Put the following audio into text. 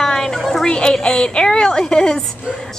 9388. Ariel is